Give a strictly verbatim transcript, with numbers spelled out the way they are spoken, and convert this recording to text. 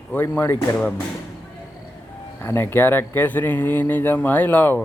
ઓયમળી કરવા માંડે અને ક્યારેક કેસરી સિંહની જેમ હાઈ લાવો.